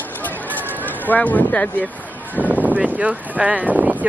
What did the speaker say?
Why won't I be a video?